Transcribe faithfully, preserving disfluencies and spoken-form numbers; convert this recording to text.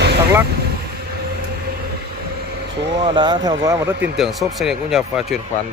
Đắk Lắk. Chú đã theo dõi và rất tin tưởng shop xe điện Quốc Nhập và chuyển khoản.